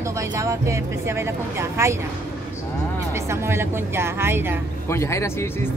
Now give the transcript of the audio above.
Cuando bailaba, que empecé a bailar con Yajaira. Ah. Empezamos a bailar con Yajaira. Con Yajaira sí.